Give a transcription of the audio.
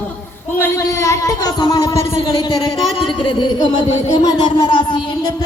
உங்களுக்கு அட்டகாசமான பரிசுகளை தர காத்திருக்கிறது எமது எம தர்மராசி.